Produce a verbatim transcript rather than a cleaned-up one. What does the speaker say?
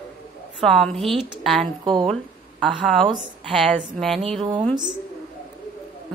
From heat and cold. A house has many rooms.